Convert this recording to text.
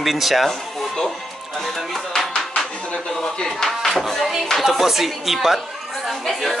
Din siya. Puto? Dito na ito lumaki. Ito po si Ipat.